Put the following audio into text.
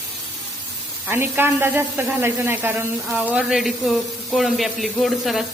आणि कांदा जास्त घालायचा नाही, कारण ऑलरेडी कोळंबी आपली गोडसर असते.